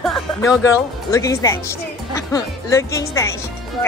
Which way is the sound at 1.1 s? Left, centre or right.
Centre.